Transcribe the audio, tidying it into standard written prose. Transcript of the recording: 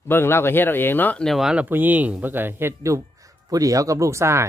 เบิ่งเราก็เฮ็ดเอาเองเนาะในว่าเราผู้หญิงเพิ่นก็เฮ็ดอยู่ผู้เดียวกับลูกชาย.